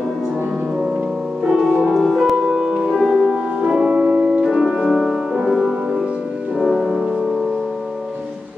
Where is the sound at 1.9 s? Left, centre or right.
Centre.